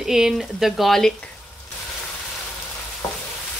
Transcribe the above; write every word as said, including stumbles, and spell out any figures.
In the garlic.